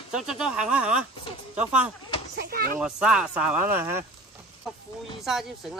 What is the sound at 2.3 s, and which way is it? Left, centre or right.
Speech, right.